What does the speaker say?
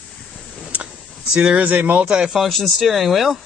See, there is a multi-function steering wheel.